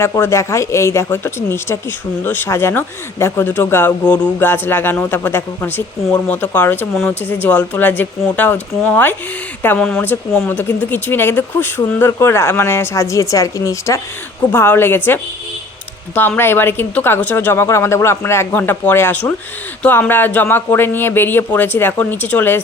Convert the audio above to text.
করে দেখাই। এই দেখো, একটু হচ্ছে নিচটা কি সুন্দর সাজানো। দেখো দুটো গরু গাছ লাগানো, তারপর দেখো ওখানে সেই কুয়োর মতো করা রয়েছে, মনে হচ্ছে সে জল তোলার যে কুয়োটা কুয়ো হয় তেমন মনে হচ্ছে কুয়োর মতো, কিন্তু কিছুই না, কিন্তু খুব সুন্দর করে মানে সাজিয়েছে আর কি নিচটা, খুব ভালো লেগেছে। তো আমরা এবারে কিন্তু কাগজ টাগজ জমা করে আমাদের বলো আপনারা 1 ঘন্টা পরে আসুন। তো আমরা জমা করে নিয়ে বেরিয়ে পড়েছি। দেখো নিচে চলে।